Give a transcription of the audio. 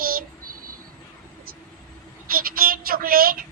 KitKat chocolate.